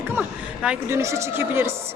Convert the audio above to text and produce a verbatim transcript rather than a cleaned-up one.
Ama belki dönüşte çekebiliriz.